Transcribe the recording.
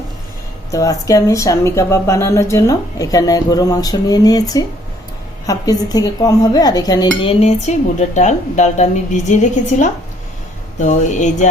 তো আজকে আমি শাম্মি কাবাব বানানোর জন্য এখানে গরু মাংস নিয়ে নিয়েছি, হাফ কেজি থেকে কম হবে। আর এখানে নিয়ে নিয়েছি বুটের ডাল। ডালটা আমি ভিজিয়ে রেখেছিলাম। তো এই যে।